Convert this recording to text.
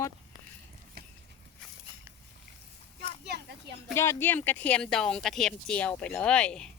ยอดเยี่ยมกระเทียมดอง ยอดเยี่ยมกระเทียมดองกระเทียมเจียวไปเลย